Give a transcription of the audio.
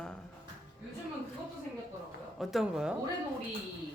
요즘은 그것도 생겼더라고요. 어떤 거요? 모래놀이.